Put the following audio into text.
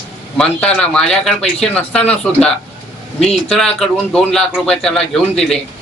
म्हणताना माझ्याकडे पैसे नसताना सुद्धा मी इतराकडून 2 लाख रुपये त्याला घेऊन दिले.